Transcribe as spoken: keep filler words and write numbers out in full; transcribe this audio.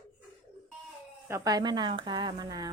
ต่อไปมะนาวค่ะ มะนาว